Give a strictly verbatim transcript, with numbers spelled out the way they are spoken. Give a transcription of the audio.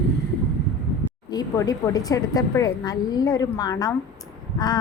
ഈ പൊടി പൊടിച്ചെടുത്തപ്പോഴേ നല്ലൊരു മണം.